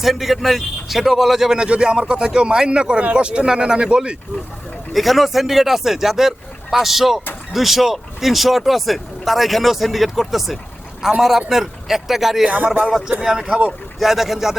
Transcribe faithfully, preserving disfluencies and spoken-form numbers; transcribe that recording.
Syndicate নাই সেটাও বলা যাবে না। যদি আমার কথা কেউ মাইন্ড না করেন, কষ্ট না নেন, আমি বলি এখানেও সিন্ডিকেট আছে। যাদের পাঁচশো, দুইশো, তিনশো অটো আছে তারা এখানেও সিন্ডিকেট করতেছে। আমার আপনার একটা গাড়ি, আমার বাল বাচ্চা নিয়ে আমি খাবো, যাই দেখেন যাদের।